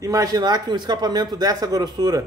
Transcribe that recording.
Imaginar que um escapamento dessa grossura